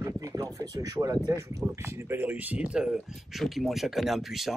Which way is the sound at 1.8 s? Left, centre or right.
Right.